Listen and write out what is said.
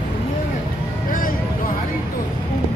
Los aritos.